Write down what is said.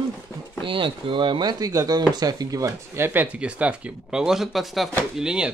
И открываем это и готовимся офигевать. И опять-таки ставки. Положит подставку или нет?